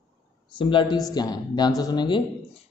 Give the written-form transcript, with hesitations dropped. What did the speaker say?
Similarities क्या हैं, ध्यान से सुनेंगे।